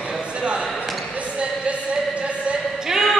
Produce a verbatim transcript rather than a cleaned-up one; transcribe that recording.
Sit on it. Just sit, just sit, just sit. Two.